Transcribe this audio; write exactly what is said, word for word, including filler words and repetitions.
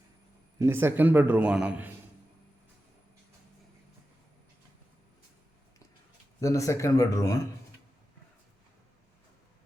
ഇനി സെക്കൻഡ് ബെഡ്റൂമാണ്. ഇതന്നെ സെക്കൻഡ് ബെഡ്റൂം.